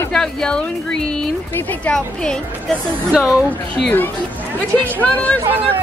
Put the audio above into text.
Picked out yellow and green. We picked out pink. This is so cute. They change colors when they're